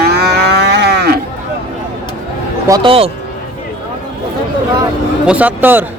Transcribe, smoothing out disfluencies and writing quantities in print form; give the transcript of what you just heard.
কত? 75।